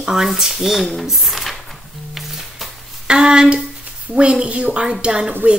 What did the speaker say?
On Teams. And when you are done with